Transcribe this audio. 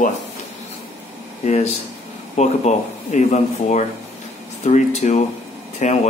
Is workable even for 3 to 10